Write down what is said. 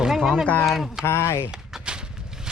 ส่งพร้อมกันใช่